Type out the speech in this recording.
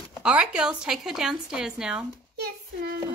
All right, girls, take her downstairs now. Yes, Mama.